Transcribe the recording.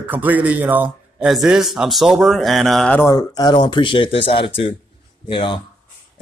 Completely, you know, as is. I'm sober, and I don't appreciate this attitude, you know.